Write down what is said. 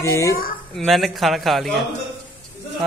जी, मैंने खाना खा लिया।